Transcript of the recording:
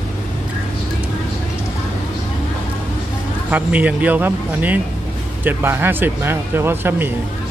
ผัดหมี่อย่างเดียวครับ อันนี้7.50 บาทนะเฉพาะชะหมี่